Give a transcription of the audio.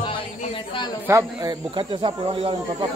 Buscate sapo y vamos a ayudar a mi papá.